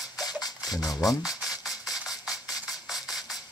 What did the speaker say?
Okay, now run.